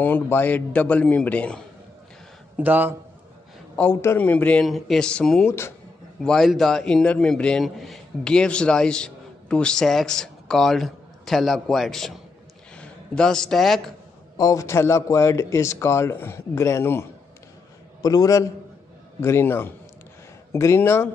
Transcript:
By a double membrane. The outer membrane is smooth while the inner membrane gives rise to sacs called thylakoids. The stack of thylakoid is called granum, plural grana. Grana.